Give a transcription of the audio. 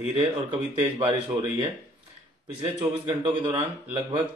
धीरे और कभी तेज बारिश हो रही है। पिछले 24 घंटों के दौरान लगभग